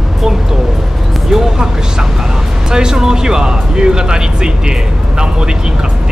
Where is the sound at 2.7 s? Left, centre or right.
Centre.